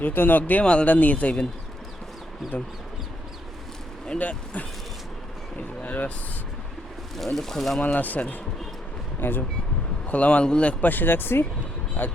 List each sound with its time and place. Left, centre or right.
0.0 s speech: left
0.6 s speech: left
0.9 s speech: left
4.2 s speech: left
7.3 s speech: centre
7.8 s speech: left
9.2 s speech: left
10.1 s speech: left
10.8 s speech: left